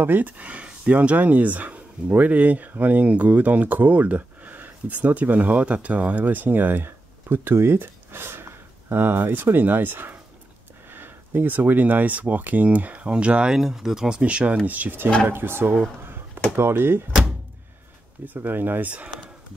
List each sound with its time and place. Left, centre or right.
0.0 s speech: right
13.6 s speech: centre; by 14.6 s right
14.7 s speech: right
18.2 s speech: right